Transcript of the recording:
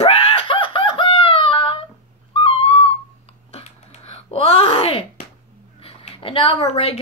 Why? And now I'm a regular.